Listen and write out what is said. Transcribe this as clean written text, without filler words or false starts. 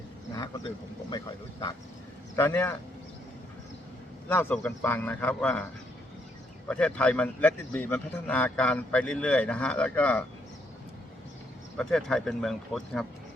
นะฮะคนอื่นผมก็ไม่ค่อยรู้จัก ตอนเนี้ย เล่าสู่กันฟังนะครับว่า ประเทศไทยมัน Let it be มันพัฒนาการไปเรื่อยๆนะฮะแล้วก็ ประเทศไทยเป็นเมืองพุทธครับ